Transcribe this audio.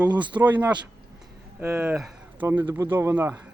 Волгострой наш, то недобудована.